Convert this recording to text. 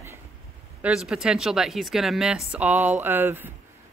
There's a potential that he's going to miss all of